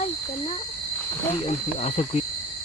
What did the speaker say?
Ay, kana. Ay, asag ko.